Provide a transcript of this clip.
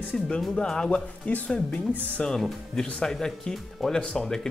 Esse dano da água, isso é bem insano. Deixa eu sair daqui, olha só onde é que